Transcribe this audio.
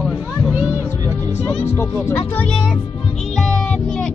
Pokazuje, jaki jest stan. 100%. A to jest ile.